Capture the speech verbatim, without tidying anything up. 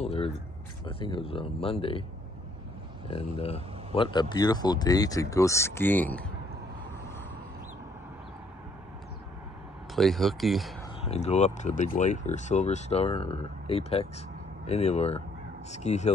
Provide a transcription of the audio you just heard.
There, I think it was on Monday, and uh, what a beautiful day to go skiing. Play hooky and go up to Big White or Silver Star or Apex, any of our ski hills.